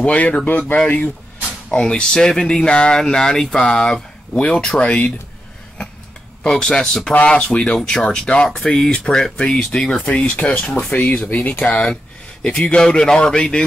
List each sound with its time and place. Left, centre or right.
0.0 s speech: left
1.7 s speech: centre
6.4 s speech: centre
8.5 s speech: centre; by 10.8 s left
10.9 s speech: left; by 13.7 s centre